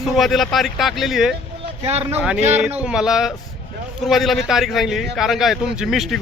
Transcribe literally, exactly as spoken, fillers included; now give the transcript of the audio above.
सुरुवातीला तारीख टाकलेली आहे. चार नऊ. आणि तुम्हाला सुरुवातीला मी तारीख सांगली, कारण काय तुमची मिस्टेक.